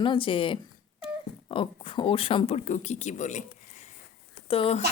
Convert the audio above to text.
যে ওর সম্পর্কেও কী কী বলি। তো।